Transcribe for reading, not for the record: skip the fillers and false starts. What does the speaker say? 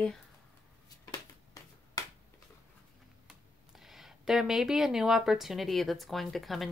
There may be a new opportunity that's going to come in